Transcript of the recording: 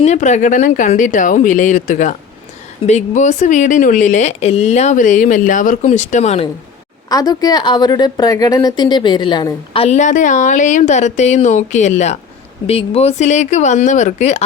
പിന്നെ പ്രകടനം കണ്ടിട്ടാവും വിലയിരുത്തുക. ബിഗ് ബോസ് വീടിനുള്ളിലെ എല്ലാവരെയും എല്ലാവർക്കും ഇഷ്ടമാണ്. അതൊക്കെ അവരുടെ പ്രകടനത്തിന്റെ പേരിലാണ്, അല്ലാതെ ആളെയും തരത്തെയും നോക്കിയല്ല. ബിഗ് ബോസിലേക്ക് വന്നവർക്ക്.